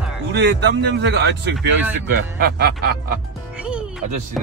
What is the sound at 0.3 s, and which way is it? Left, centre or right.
Speech, right.